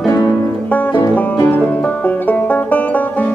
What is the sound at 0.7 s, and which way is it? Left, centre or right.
Music, left.